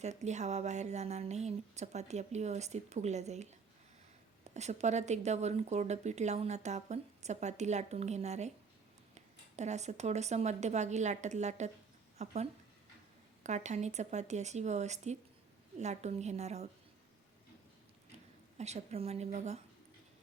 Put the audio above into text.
त्यातली हवा बाहेर जाणार नाही आणि चपाती आपली व्यवस्थित फुगल्या जाईल. असं परत एकदा वरून कोरडं पीठ लावून आता आपण चपाती लाटून घेणार आहे. तर असं थोडंसं मध्यभागी लाटत लाटत आपण काठाने चपाती अशी व्यवस्थित लाटून घेणार आहोत. अशाप्रमाणे बघा.